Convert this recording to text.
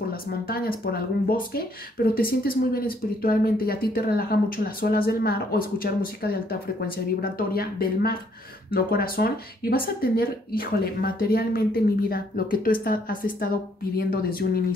Por las montañas, por algún bosque, pero te sientes muy bien espiritualmente y a ti te relaja mucho las olas del mar o escuchar música de alta frecuencia vibratoria del mar, ¿no, corazón? Y vas a tener, híjole, materialmente, mi vida, lo que tú has estado pidiendo desde un inicio.